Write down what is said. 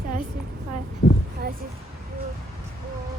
48, 49, 5, 49,